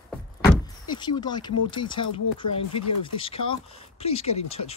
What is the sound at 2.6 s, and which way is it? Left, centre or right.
Speech, left.